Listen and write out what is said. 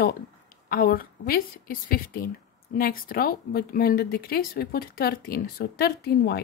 So our width is 15. Next row, but when the decrease we put 13, so 13 wide.